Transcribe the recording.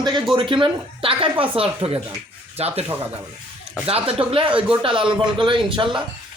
থেকে গরু কিনবেন, টাকায় 5,000 ঠকে যান, যাতে ঠকা যাবে না। যাতে ঠকলে ওই গরুটা লালন পালন করলে ইনশাল্লাহ।